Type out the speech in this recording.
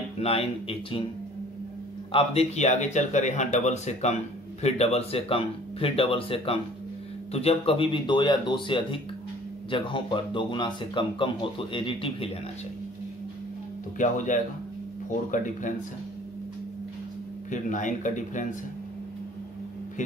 9, 18। आप देखिए आगे चलकर यहाँ डबल से कम, फिर डबल से कम, फिर डबल से कम। तो जब कभी भी दो या दो से अधिक जगहों पर दो गुना से कम कम हो तो एडिटिव ही लेना चाहिए। तो क्या हो जाएगा, 4 का डिफरेंस है, फिर 9 का डिफरेंस है, फिर।